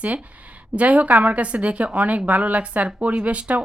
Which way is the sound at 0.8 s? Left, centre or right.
Right.